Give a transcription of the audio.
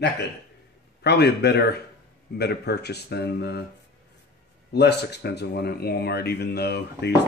Not good. Probably a better purchase than the less expensive one at Walmart, even though they use